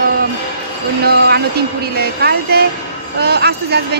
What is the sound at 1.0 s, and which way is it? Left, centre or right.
A man's voice, right.